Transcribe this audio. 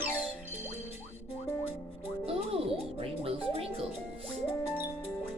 Ooh, rainbow sprinkles.